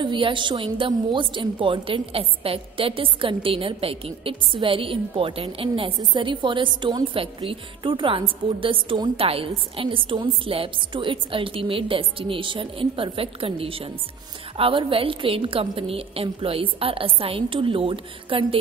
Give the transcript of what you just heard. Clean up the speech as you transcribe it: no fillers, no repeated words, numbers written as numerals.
We are showing the most important aspect, that is container packing. It's very important and necessary for a stone factory to transport the stone tiles and stone slabs to its ultimate destination in perfect conditions. Our well-trained company employees are assigned to load containers.